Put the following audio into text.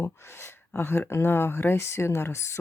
На агресію, на.